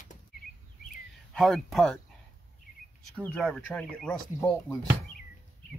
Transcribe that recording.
Hard part. Screwdriver trying to get rusty bolt loose.